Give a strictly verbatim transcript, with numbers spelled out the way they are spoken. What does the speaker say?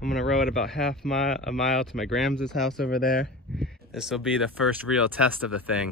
I'm gonna row it about half mile, a mile to my grandma's house over there. This will be the first real test of the thing.